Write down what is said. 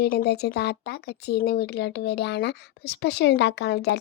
എന്താ വെച്ചാൽ താത്ത കൊച്ചിയിൽ നിന്ന് വീട്ടിലോട്ട് വരികയാണ്. അപ്പോൾ സ്പെഷ്യൽ ഉണ്ടാക്കാമെന്ന് വിചാരിച്ചു.